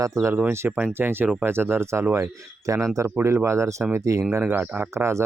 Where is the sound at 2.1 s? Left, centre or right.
Right.